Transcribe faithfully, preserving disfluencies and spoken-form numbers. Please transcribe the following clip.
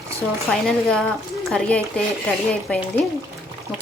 So ఫైనల్గా curry అయితే ready అయిపోయింది.